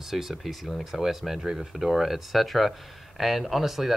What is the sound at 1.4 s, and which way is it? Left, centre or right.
Speech, right.